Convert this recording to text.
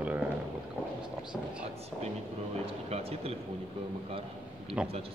Văd că au fost absenți. Ați primit vreo explicație telefonică, măcar, în privința?